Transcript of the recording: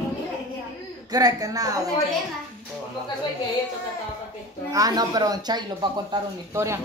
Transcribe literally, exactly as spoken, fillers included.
¿Cree que nada, don Chay? Como que soy viejito que estaba contento. Ah, no, pero don Chay les va a contar una historia.